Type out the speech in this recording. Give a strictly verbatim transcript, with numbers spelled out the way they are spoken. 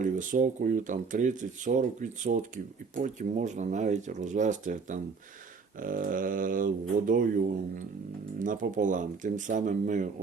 Високою, там тридцять-сорок відсотків, і потім можна навіть розвести там е, водою напополам. Тим самим ми